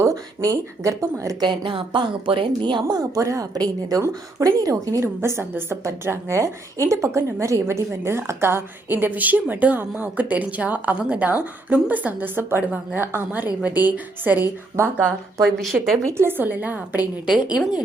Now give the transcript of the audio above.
நீ கர்ப்பமா இருக்க, நான் அப்பா ஆக போறேன், நீ அம்மா ஆக போற அப்படின்னதும் உடனே ரோஹிணி ரொம்ப சந்தோஷப்படுறாங்க. இந்த பக்கம் நம்ம ரேவதி வந்து, அக்கா இந்த விஷயம் மட்டும் அம்மாவுக்கு தெரிஞ்சா அவங்க தான் ரொம்ப சந்தோஷப்படுவாங்க. ஆமா ரேவதி, சரி வாக்கா போய் விஷயத்த வீட்டில் சொல்லலாம் அப்படின்னுட்டு இவங்க.